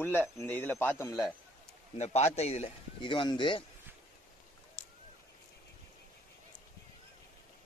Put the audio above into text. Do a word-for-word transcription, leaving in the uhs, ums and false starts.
உள்ள இந்த இதில் பார்த்தோம்ல, இந்த பார்த்த இதில் இது வந்து.